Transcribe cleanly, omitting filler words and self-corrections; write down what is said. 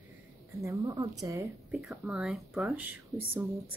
And then what I'll do, pick up my brush with some water.